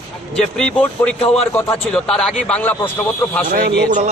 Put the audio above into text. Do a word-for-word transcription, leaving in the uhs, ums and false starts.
যে pre board পরীক্ষা হওয়ার কথা ছিল, তার আগেই বাংলা প্রশ্নপত্র ফাঁস হয়ে গিয়েছে।